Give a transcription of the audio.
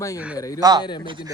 20,000 mAh.